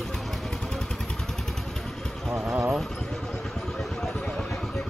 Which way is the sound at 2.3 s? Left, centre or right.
Right.